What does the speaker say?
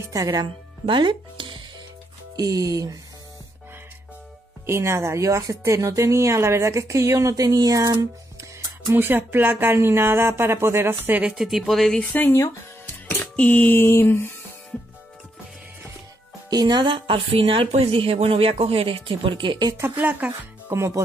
Instagram, ¿vale? Y nada, yo acepté, no tenía, la verdad que es que yo no tenía muchas placas ni nada para poder hacer este tipo de diseño. Y nada, al final pues dije, bueno, voy a coger este, porque esta placa, como